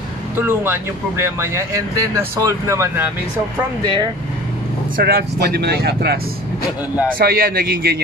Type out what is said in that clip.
Tulungan yung problema niya and then na-solve naman namin. So from there, Sir Ralph, pwede mo na i-atras. So ayan, naging ganyan.